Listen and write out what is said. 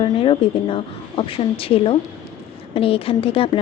ধরনেরও বিভিন্ন অপশন ছিল। মানে এখান থেকে আপনারা।